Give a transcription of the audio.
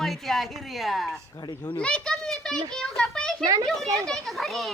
हिरिया. गाडी घेऊन येऊ. लय कमी येतोय की उगा पैसे घेऊन येतोय का घरी?